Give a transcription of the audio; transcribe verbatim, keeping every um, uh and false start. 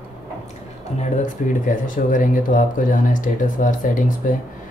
तो network speed कैसे show करेंगे, तो आपको जाना है status bar settings पे।